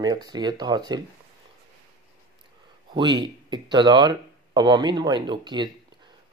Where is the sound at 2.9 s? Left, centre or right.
Centre.